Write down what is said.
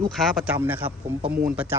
ลูกค้าประจำนะครับ ผมประมูลประจ